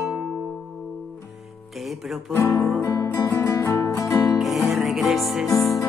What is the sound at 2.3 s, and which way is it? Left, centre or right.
Music, left.